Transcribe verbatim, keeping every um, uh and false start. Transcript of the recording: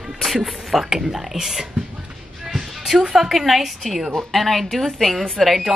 Too fucking nice. Too fucking nice to you, and I do things that I don't.